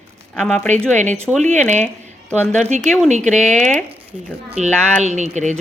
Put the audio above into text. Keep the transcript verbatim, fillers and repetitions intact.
આમ આપણે જો એને છોલીએ ને તો અંદરથી કેવું નીકળે? લાલ નીકળે.